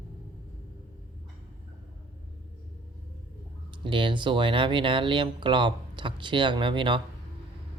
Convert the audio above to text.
เหรียญสวยนะพี่นะเลี่ยมกรอบถักเชือกนะพี่เนาะ